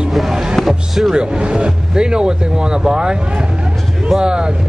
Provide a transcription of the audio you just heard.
Of cereal. They know what they want to buy, but